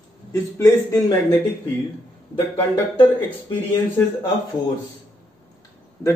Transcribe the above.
Is placed in magnetic field, the conductor experiences a force. The